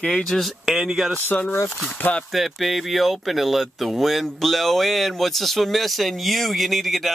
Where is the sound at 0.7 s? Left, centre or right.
Centre.